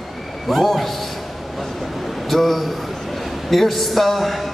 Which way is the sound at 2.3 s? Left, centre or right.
Centre.